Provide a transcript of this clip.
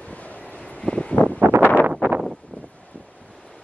(no speech)